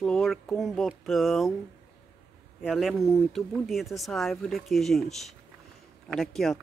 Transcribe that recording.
Flor com botão. Ela é muito bonita, essa árvore aqui, gente. Olha aqui, ó.